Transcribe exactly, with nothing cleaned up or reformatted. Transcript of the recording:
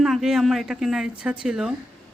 আগে আমার এটা কেনার ইচ্ছা ছিল।